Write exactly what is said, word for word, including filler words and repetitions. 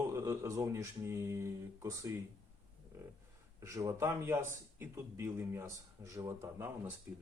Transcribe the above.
Зовнішній косий живота м'яз, і тут білий м'яз живота, да, у нас піде.